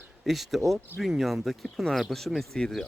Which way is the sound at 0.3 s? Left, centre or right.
Centre.